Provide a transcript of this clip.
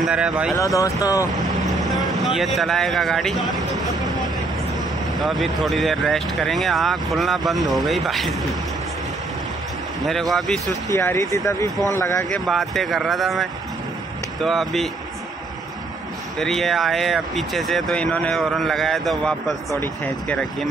अंदर है भाई। हेलो दोस्तों, ये चलाएगा गाड़ी। तो अभी थोड़ी देर रेस्ट करेंगे। आँख खुलना बंद हो गई भाई, मेरे को अभी सुस्ती आ रही थी तभी फ़ोन लगा के बातें कर रहा था मैं। तो अभी फिर ये आए अब पीछे से, तो इन्होंने हॉर्न लगाया तो वापस थोड़ी खींच के रखी।